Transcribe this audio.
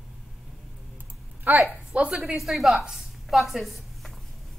All right, let's look at these three boxes.